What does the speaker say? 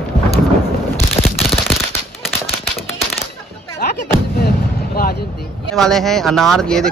वाले हैं अनार, ये।